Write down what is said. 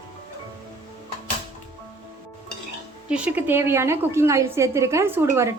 டிஷ்ஷுக்கு தேவையான cooking oil சேர்த்துருக்கேன். சூடு வரட்டும்.